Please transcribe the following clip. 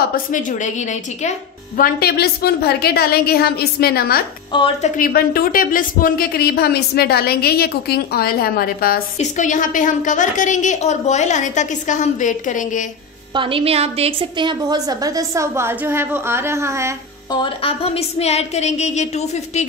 आपस में जुड़ेगी नहीं, ठीक है। 1 टेबलस्पून भर के डालेंगे हम इसमें नमक और तकरीबन 2 टेबलस्पून के करीब हम इसमें डालेंगे ये कुकिंग ऑयल है हमारे पास। इसको यहाँ पे हम कवर करेंगे और बॉयल आने तक इसका हम वेट करेंगे। पानी में आप देख सकते हैं बहुत ज़बरदस्त सा उबाल जो है वो आ रहा है। और अब हम इसमें ऐड करेंगे ये 250